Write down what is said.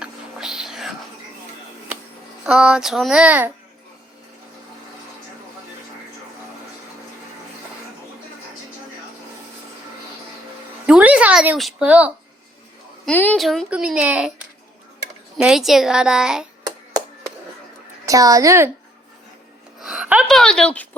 저는 요리사가 되고 싶어요. 좋은 꿈이네. 나 이제 가라. 저는 아빠가 되고 싶어요.